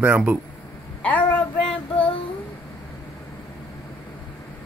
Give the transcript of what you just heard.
Bamboo. Arrow bamboo.